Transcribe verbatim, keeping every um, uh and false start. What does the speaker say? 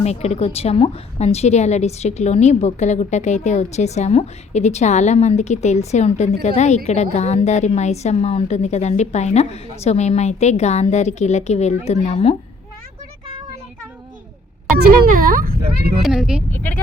ఎక్కడికి వచ్చాము? మంచిర్యాల డిస్ట్రిక్ట్లోని బొక్కలగుట్టకైతే వచ్చేసాము. ఇది చాలా మందికి తెలిసే ఉంటుంది కదా, ఇక్కడ గాంధారి మైసమ్మ ఉంటుంది కదండి పైన. సో మేమైతే గాంధారి కిలకి వెళ్తున్నాము. వచ్చినాం కదా.